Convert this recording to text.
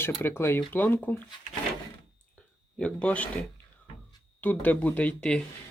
Ще приклеїв планку. Як бачите, тут, де буде йти.